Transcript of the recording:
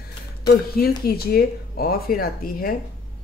तो हील कीजिए। और फिर आती है।